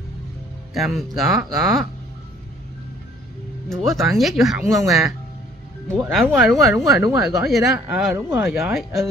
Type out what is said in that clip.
Cầm gõ gõ. Búa toàn nhét vô họng không à. Búa đó, đúng rồi, đúng rồi, đúng rồi, đúng rồi, gõ vậy đó. Ờ đúng rồi, giỏi. Ừ.